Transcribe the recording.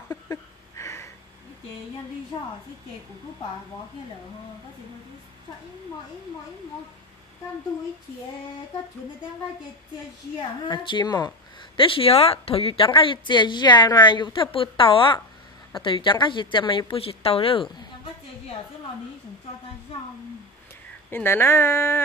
Chị gia lý do chứ chị cũng cứ bảo bỏ cái lỡ ha, có gì mà chứ cho ít mò ít mò ít mò can tu ít chị có chuyện này đang cái chị chia à chị mò thế thì á thôi yêu chẳng cái chia ra mà yêu theo bữa tàu á, thôi chẳng cái gì chia mà yêu bữa tàu đâu. Chẳng cái chia ra chứ là đi chúng cho ta rau. Nên là.